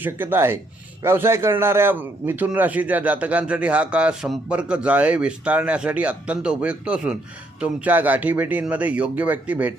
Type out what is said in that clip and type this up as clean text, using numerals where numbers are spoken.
शक्यता आहे. व्यवसाय करणाऱ्या मिथुन राशीच्या जातकांसाठी हा काळ संपर्क जाळे विस्तारण्यासाठी अत्यंत उपयुक्त असून तुमच्या गाठीभेटींमध्ये योग्य व्यक्ती.